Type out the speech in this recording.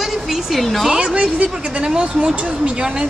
Muy difícil, ¿no? Sí, es muy difícil porque tenemos muchos millones.